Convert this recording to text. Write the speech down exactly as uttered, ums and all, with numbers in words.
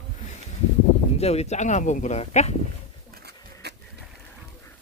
이제 우리 짱아 한번 보러 갈까?